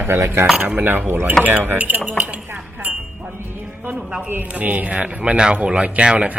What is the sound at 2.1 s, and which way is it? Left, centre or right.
Clink, right.